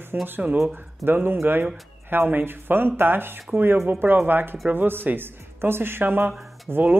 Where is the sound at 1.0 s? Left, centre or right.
Right.